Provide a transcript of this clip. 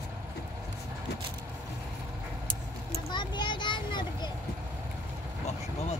بابا، بیا در نبده. باش بابا.